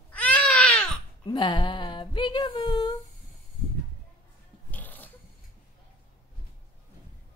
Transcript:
Ba, peekaboo.